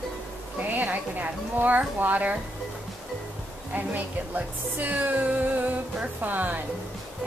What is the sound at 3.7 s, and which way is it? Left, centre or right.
A woman's voice, right.